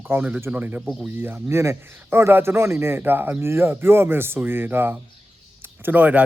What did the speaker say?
ကောင်းတယ်လို့ကျွန်တော်အနေနဲ့ပုဂ္ဂိုလ်ရေးရမြင်တယ်အဲ့တော့ဒါကျွန်တော်အနေနဲ့ဒါအမြင်ရပြောရမယ်ဆိုရင်ဒါကျွန်တော်ရဲ့ဒါ။